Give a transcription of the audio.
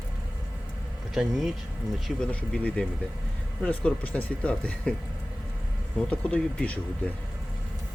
Хоча ніч, вночі видно, що білий дим іде. Вже скоро почне світати. Ну, тако даю більше гуде.